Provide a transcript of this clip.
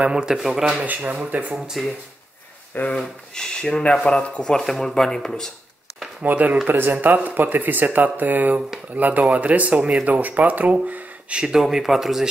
Mai multe programe și mai multe funcții și nu neapărat cu foarte mult bani în plus. Modelul prezentat poate fi setat la două adrese, 1024 și 2040.